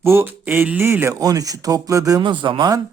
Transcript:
Bu 50 ile 13'ü topladığımız zaman